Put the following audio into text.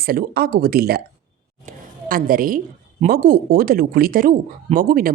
ಆಗುವುದಿಲ್ಲ. ಅಂದರೆ ಮಗು ಓದಲು ಕುಳಿತರೂ ಮಗುವಿನ.